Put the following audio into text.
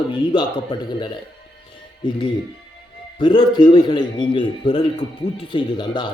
விரிவாக்கப்படுகின்றன. இங்கு பிறர் தேவைகளை நீங்கள் பிறருக்கு பூர்த்தி செய்து தந்தால்.